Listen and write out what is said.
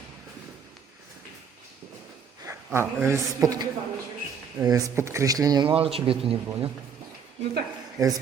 A, z podkreśleniem, no ale ciebie tu nie było, nie? No tak. Z